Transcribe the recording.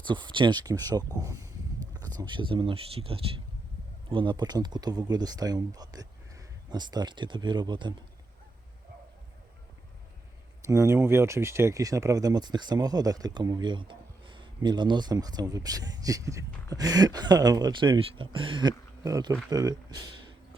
W ciężkim szoku. Chcą się ze mną ścigać. Bo na początku to w ogóle dostają baty na starcie, dopiero potem. No nie mówię oczywiście o jakichś naprawdę mocnych samochodach, tylko mówię o tym. Milanosem chcą wyprzedzić. Albo czymś tam. No to wtedy.